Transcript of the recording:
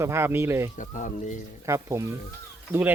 สภาพนี้เลย สภาพนี้ ครับผม ดูแล